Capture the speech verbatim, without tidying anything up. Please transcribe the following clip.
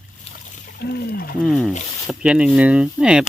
อืมตะเพียนอีกหนึ่งแหม